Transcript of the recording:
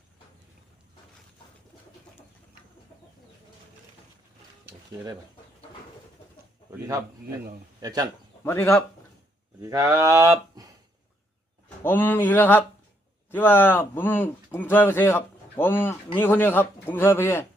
โอเคได้ไหมสวัสดีครับ Action สวัสดีครับ สวัสดีครับ ผมอีกแล้วครับ ที่ว่าผมกลุ่มซอยประเทศครับ ผมมีคนเดียวครับกลุ่มซอยประเทศ